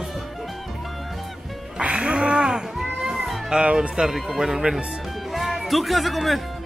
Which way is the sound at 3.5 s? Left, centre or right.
Centre.